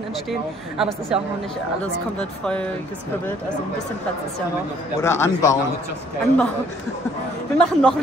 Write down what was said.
Entstehen. Aber es ist ja auch noch nicht alles komplett voll gescribbelt, also ein bisschen Platz ist ja noch. Oder anbauen. Anbauen. Wir machen noch